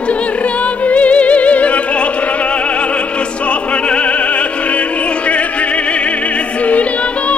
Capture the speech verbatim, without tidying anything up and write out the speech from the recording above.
Ravir. Et votre mère de sa fenêtre nous guettait. Sous la